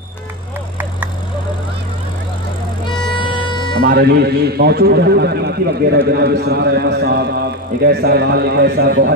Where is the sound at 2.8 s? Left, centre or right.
Left.